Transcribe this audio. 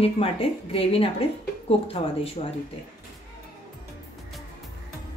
Minute માટે ગ્રેવીને આપણે cook થવા દઈશું આ રીતે.